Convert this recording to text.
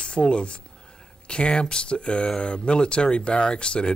Full of camps, military barracks that had